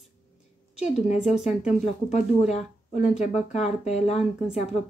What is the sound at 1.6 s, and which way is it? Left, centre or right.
Speech, left.